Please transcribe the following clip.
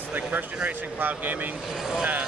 Like first generation cloud gaming.